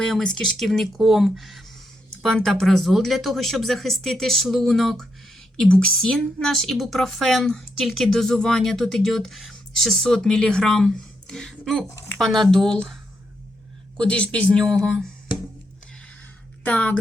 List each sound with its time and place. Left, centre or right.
0.0 s a woman's voice: centre
14.8 s a woman's voice: centre
16.6 s a woman's voice: centre